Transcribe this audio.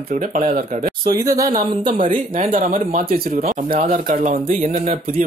பழைய Aadhaar card. So இதை தான் நாம இந்த மாதிரி நயன்தாரா மாதிரி மாத்தி வச்சிருக்கிறோம். அப்படி ஆதார் கார்டுல வந்து என்னென்ன புதிய